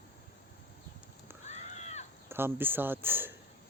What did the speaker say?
Tam bir saat.